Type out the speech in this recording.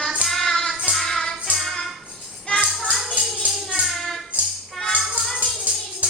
กากากากาพร้อมบินบินมา กาพร้อมบินบิน